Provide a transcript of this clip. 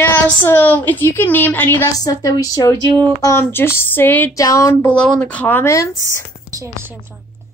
Yeah, so if you can name any of that stuff that we showed you, just say it down below in the comments. Same time.